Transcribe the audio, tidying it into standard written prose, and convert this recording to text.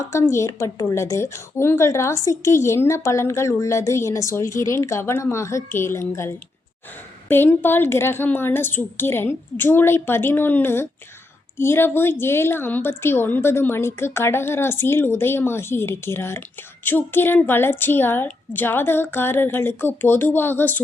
தாக்கம் ஏற்பட்டுள்ளது. உங்கள் ராசிக்கு என்ன பலன்கள் உள்ளது என சொல்கிறேன், கவனமாக கேளுங்கள். பெண்பால் கிரகமான சுக்கிரன் ஜூலை 11 இரவு 7:59 மணிக்கு கடகராசியில் உதயமாகி இருக்கிறார். சுக்கிரன் வளர்ச்சியால் ஜாதகக்காரர்களுக்கு பொதுவாக.